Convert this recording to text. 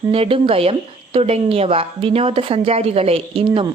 നെടുങ്കയം തുടങ്ങിയവ വിനോദസഞ്ചാരികളെ ഇന്നും